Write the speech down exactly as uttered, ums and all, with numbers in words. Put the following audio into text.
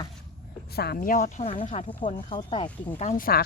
สามยอดเท่านั้นนะคะทุกคนเขาแตกกิ่งก้านสา